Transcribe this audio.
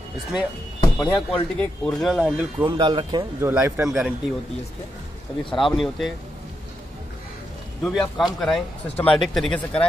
इसमें बढ़िया क्वालिटी के ओरिजिनल हैंडल क्रोम डाल रखे हैं, जो life time guarantee होती है इसके, कभी ख़राब नहीं होते। जो भी आप काम कराएं सिस्टमेटिक तरीके से कराएं।